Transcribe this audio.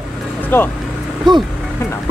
Let's go.